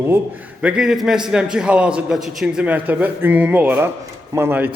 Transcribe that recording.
Olub və qeyd etmək istəyirəm ki, hal-hazırdakı ikinci mərtəbə ümumi olaraq monolit.